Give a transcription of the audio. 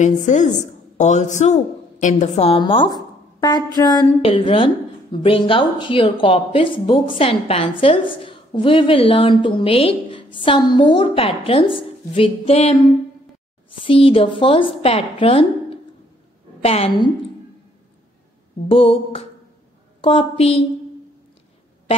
Sequences also in the form of pattern. Children, bring out your copies, books and pencils. We will learn to make some more patterns with them. See the first pattern: pen, book, copy.